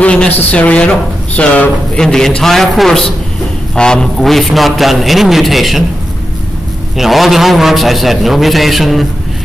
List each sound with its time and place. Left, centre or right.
0.0 s a sound: centre
0.4 s a man's voice: centre
7.0 s a man's voice: centre